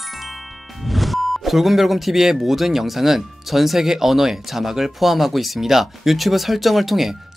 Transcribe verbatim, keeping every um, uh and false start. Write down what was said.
돌곰별곰티비의 모든 영상은 전세계 언어의 자막을 포함하고 있습니다. 유튜브 설정을 통해